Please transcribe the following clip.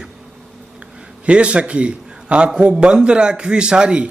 હે સખી, આંખો બંધ રાખવી સારી.